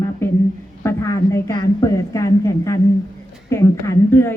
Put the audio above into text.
มาเป็นประธานในการเปิดการแข่งขันเรือ